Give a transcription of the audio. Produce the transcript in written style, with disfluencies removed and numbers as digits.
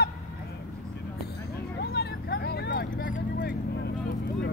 Don't let him come to you. Get back on your wing.